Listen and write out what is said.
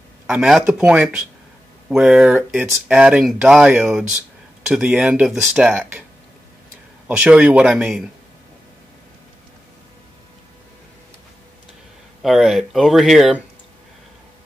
I'm at the point where it's adding diodes to the end of the stack. I'll show you what I mean. Alright, over here,